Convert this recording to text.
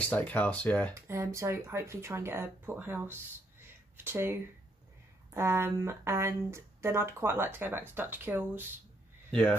Steakhouse, yeah. So hopefully try and get a porterhouse for two. And then I'd quite like to go back to Dutch Kills. Yeah.